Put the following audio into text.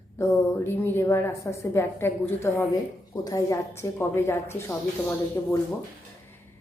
তো রিমির এবার আস্তে আস্তে ব্যাগ ট্যাগ গুছোতে হবে, কোথায় যাচ্ছে কবে যাচ্ছে সবই তোমাদেরকে বলবো।